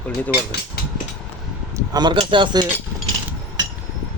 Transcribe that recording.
করে নিতে পারবেন। আমার কাছে আছে।